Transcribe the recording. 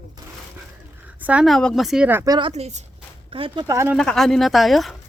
Sana wag masira. Pero at least, kahit pa paano nakaani na tayo.